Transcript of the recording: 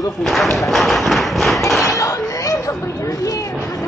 तो।